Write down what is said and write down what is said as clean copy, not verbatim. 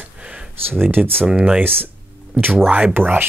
So they did some nice dry brush.